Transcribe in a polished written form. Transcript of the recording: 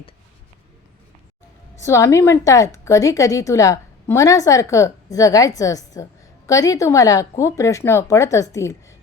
स्वामी म्हणतात, कधी कधी तुला मनासारखं जगायचं असतं. कधी तुम्हाला खूप प्रश्न पडत असतील.